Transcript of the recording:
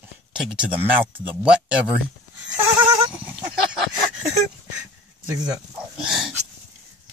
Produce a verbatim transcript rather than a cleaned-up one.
Take it to the mouth, to the whatever. Check this out.